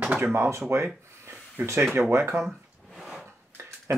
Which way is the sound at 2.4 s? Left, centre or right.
Centre.